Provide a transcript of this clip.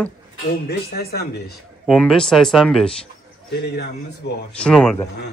15 85. 15 85. Telegramimiz bor. Shu nomerda. Ha.